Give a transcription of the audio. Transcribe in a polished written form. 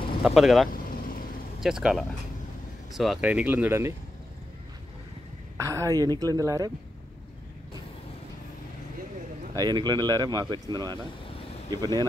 తప్పదు కదా, చేసుకోవాలా. సో అక్కడ ఎన్నికలు చూడండి, ఆ ఎన్నికలు లారే మాకు వచ్చిందనమాట. ఇప్పుడు నేను.